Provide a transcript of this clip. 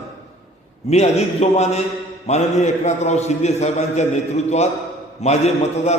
मी अधिक जोमाने माननीय एकनाथराव शिंदे साहेबांच्या नेतृत्वात माझे मतदार.